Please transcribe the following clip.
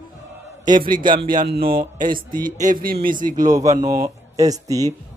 Every Gambian know ST, every music lover know ST.